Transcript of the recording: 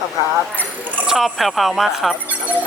ครับ ชอบแพรวๆมากครับ